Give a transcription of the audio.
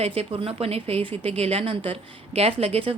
पूर्णपणे फेस इथे गेल्यानंतर गॅस लगेचच.